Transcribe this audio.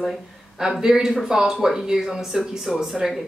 Very different file to what you use on the silky saws, so don't get